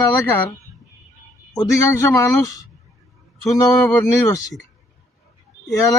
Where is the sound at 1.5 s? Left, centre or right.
Centre.